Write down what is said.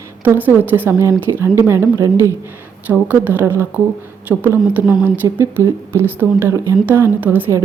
తులసి వచ్చే సమయానికి రండి మేడం రండి, చౌక ధరలకు చెప్పులు అమ్ముతున్నామని చెప్పి పిలుస్తూ ఉంటారు. ఎంత అని తులసి.